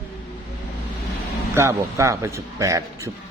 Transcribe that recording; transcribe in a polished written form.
9บวก9เป็น18